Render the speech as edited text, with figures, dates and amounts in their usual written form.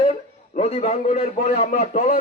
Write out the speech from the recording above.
নদী ভাঙ্গনের পরে আমরা ট্রলার।